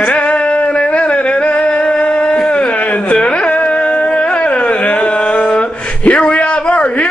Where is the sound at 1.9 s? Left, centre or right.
Left.